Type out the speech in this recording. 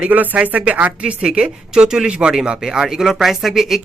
এগুলোর সাইজ থাকবে 38 থেকে 44 বডি মাপে। আর এগুলোর প্রাইস থাকবে।